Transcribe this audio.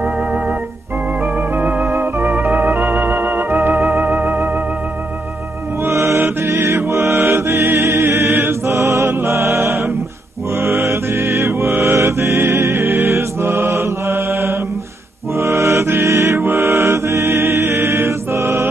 Worthy, worthy is the Lamb. Worthy, worthy is the Lamb. Worthy, worthy is the